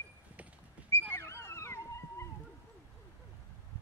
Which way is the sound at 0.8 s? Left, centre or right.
Left.